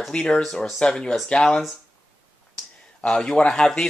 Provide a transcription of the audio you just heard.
Liters or 7 US gallons. You want to have these.